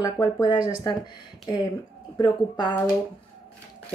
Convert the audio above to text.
La cual puedas estar preocupado.